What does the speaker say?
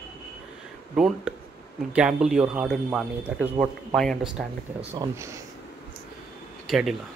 Don't gamble your hard-earned money. That is what my understanding is on Cadila.